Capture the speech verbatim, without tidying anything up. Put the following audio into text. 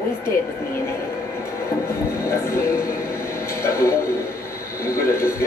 Always did with me and Abe. That's the one. I'm good at this.